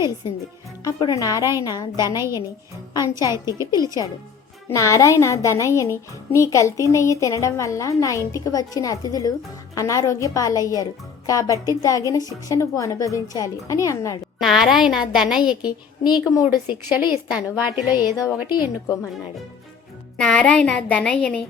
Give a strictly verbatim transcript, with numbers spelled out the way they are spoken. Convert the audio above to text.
తెలిసింది. అప్పుడు నారాయణ ధనయ్యని పంచాయతీకి పిలిచాడు. నారాయణ ధనయ్యని, నీ కల్తీ నెయ్యి తినడం వల్ల నా ఇంటికి వచ్చిన అతిథులు అనారోగ్య పాలయ్యారు, కాబట్టి తగిన శిక్ష నువ్వు అనుభవించాలి అని అన్నాడు. నారాయణ ధనయ్యకి, నీకు మూడు శిక్షలు ఇస్తాను, వాటిలో ఏదో ఒకటి ఎన్నుకోమన్నాడు. నారాయణ ధనయ్యని.